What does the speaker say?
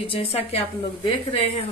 जैसा कि आप लोग देख रहे हैं।